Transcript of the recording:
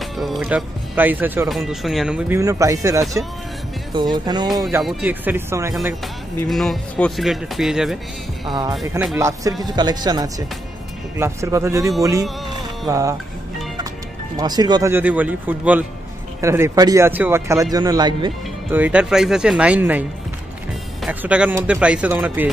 তো এটা প্রাইস আছে ওরকম 299, বিভিন্ন প্রাইসের আছে। তো এখানেও যাবতীয় এক্সেসরিজ তোমরা এখান থেকে বিভিন্ন স্পোর্টস রিলেটেড পেয়ে যাবে। আর এখানে গ্লাভসের কিছু কালেকশান আছে। তো গ্লাভসের কথা যদি বলি বা বাঁশির কথা যদি বলি, ফুটবল রেফারি আছে বা খেলার জন্য লাগবে, তো এটার প্রাইস আছে 99, 100 টাকার মধ্যে প্রাইসে তোমরা পেয়ে।